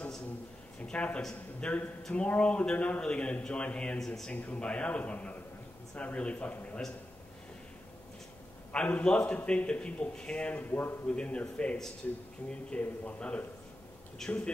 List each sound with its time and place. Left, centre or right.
0.8 s a man's voice: left
4.0 s speech: centre
4.3 s a man's voice: left
8.7 s a man's voice: left
10.7 s a man's voice: left
11.1 s a man's voice: left
14.2 s speech: centre